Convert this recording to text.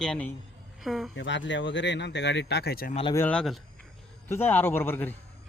नाही. या बादल्या वगैरे आहे ना, त्या गाडीत टाकायच्या आहे. मला वेळ लागल. तुझा आरो बरोबर घरी.